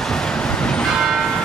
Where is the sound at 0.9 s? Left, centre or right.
Centre.